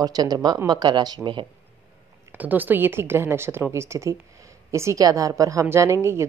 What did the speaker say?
और चंद्रमा मकर राशि में है। तो दोस्तों, ये थी ग्रह नक्षत्रों की स्थिति। इसी के आधार पर हम जानेंगे ये